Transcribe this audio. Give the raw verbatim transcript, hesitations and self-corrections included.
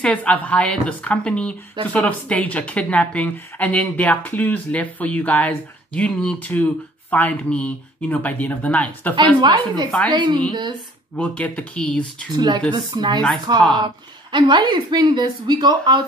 Says, I've hired this company to sort of stage a kidnapping, and then there are clues left for you guys. You need to find me, you know, by the end of the night. The first person who finds me this, will get the keys to, to like this, this nice, nice car. car. And while he's explaining this, we go out.